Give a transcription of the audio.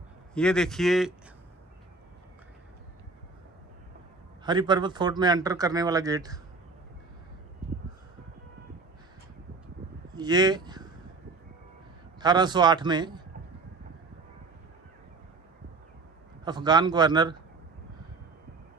ये देखिए हरिपर्वत फोर्ट में एंटर करने वाला गेट। ये 1808 में अफगान गवर्नर।